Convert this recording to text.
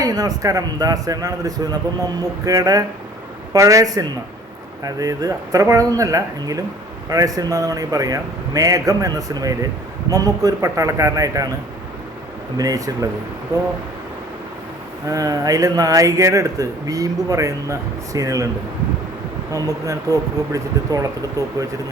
നമസ്കാരം, ദാസേനാണ് തൃശ്ശൂരിൽ നിന്ന്. അപ്പോൾ മമ്മൂക്കയുടെ പഴയ സിനിമ, അതായത് അത്ര പഴയതൊന്നുമല്ല എങ്കിലും പഴയ സിനിമ എന്ന് വേണമെങ്കിൽ പറയാം. മേഘം എന്ന സിനിമയിൽ മമ്മൂക്ക ഒരു പട്ടാളക്കാരനായിട്ടാണ് അഭിനയിച്ചിട്ടുള്ളത്. അപ്പോൾ അതിലെ നായികയുടെ അടുത്ത് വീമ്പ് പറയുന്ന സീനുകളുണ്ട്. മമ്മൂക്ക ഇങ്ങനെ തോക്കൊക്കെ പിടിച്ചിട്ട് തോളത്തൊക്കെ തോക്ക് വെച്ചിട്ട്.